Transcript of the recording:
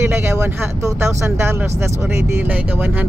Like a $2,000, that's already like a 100.